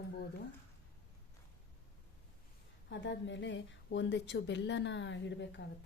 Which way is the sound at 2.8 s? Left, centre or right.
Left.